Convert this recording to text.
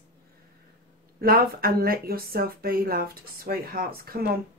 Love and let yourself be loved, sweethearts. Come on.